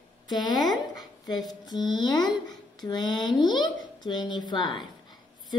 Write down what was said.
10, 15, 20, 25.